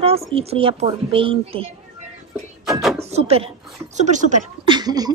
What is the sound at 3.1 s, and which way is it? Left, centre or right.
A woman's voice, centre.